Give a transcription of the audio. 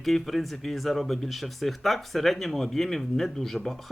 Який, в принципі, і заробить більше всіх. Так, в середньому об'ємів не дуже багато.